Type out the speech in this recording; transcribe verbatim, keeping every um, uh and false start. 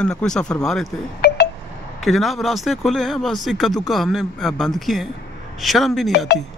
नकवी साहब फरमा रहे थे कि जनाब रास्ते खुले हैं, बस इक्का दुक्का हमने बंद किए हैं, शर्म भी नहीं आती।